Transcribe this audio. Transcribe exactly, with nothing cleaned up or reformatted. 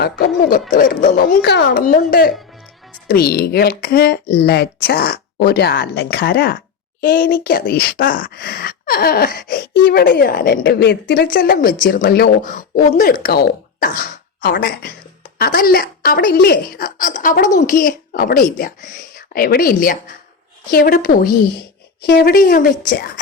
ഒക്കെ മുഖത്ത് വരുന്നതും കാണുന്നുണ്ട്. സ്ത്രീകൾക്ക് ലജ്ജ ഒരു അലങ്കാര, എനിക്കത് ഇഷ്ടാ. ആ, ഇവിടെ ഞാൻ എന്റെ വെത്തിലച്ചെല്ലം വെച്ചിരുന്നല്ലോ, ഒന്ന് എടുക്കാവോ? ആ, അവിടെ അതല്ല, അവിടെ ഇല്ലേ? അ- അ- അവിടെ നോക്കിയേ, അവിടെ ഇല്ല, എവിടെ ഇല്ല. എവിടെ പോയി? എവിടെയാ വെച്ച?